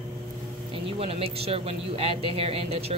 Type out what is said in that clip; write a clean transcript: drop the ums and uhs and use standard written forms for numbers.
And you want to make sure when you add the hair in that you're